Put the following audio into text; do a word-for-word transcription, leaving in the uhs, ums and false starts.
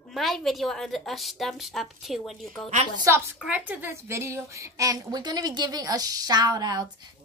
My video a, a thumbs up too when you go to And it. Subscribe to this video, and we're gonna be giving a shout out.